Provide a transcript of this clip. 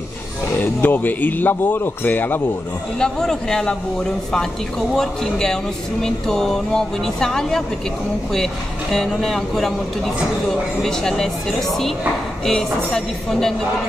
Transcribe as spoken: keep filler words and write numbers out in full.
Eh, dove il lavoro crea lavoro. Il lavoro crea lavoro, infatti il coworking è uno strumento nuovo in Italia perché comunque eh, non è ancora molto diffuso, invece all'estero sì, e si sta diffondendo velocemente.